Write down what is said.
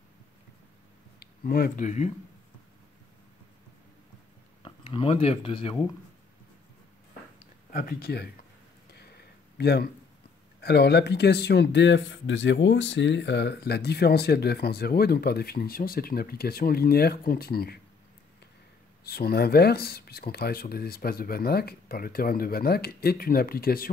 Moins f de u moins df de 0 appliqué à u. Bien. Alors l'application df de 0, c'est la différentielle de f en 0, et donc par définition, c'est une application linéaire continue. Son inverse, puisqu'on travaille sur des espaces de Banach, par le théorème de Banach, est une application